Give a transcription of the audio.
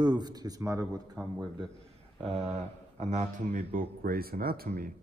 His mother would come with the anatomy book, Gray's Anatomy.